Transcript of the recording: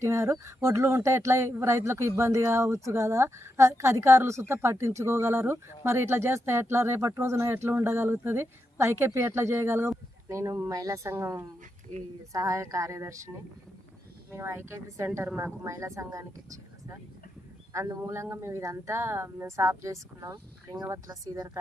పెట్టినారు. వడ్లు ఉంటే ఎట్లా రైతులకు ఇబ్బంది కావచ్చు కదా, అధికారులు సుత పట్టించుకోగలరు. మరి ఇట్లా చేస్తే ఎట్లా, రేపటి రోజున ఎట్లా ఉండగలుగుతుంది, ఐకేపీ ఎట్లా చేయగలరు? నేను మహిళా సంఘం ఈ సహాయ కార్యదర్శిని. మేము ఐకేపీ సెంటర్ మాకు మహిళా సంఘానికి ఇచ్చారు సార్. అందుమూలంగా మేము ఇదంతా మేము సాఫ్ చేసుకున్నాం. లింగవత్తుల శ్రీధర్.